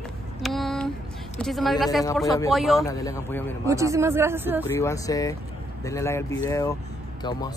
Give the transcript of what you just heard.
Muchísimas gracias por su apoyo. Denle apoyo a mi hermana. Muchísimas gracias. Suscríbanse, denle like al video, que vamos a